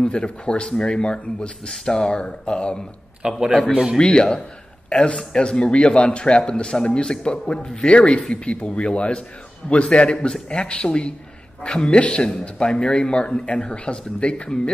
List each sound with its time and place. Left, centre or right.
0.0 s speech: left
3.2 s a man's voice: centre
4.0 s speech: left
4.8 s a sound: left
5.1 s speech: centre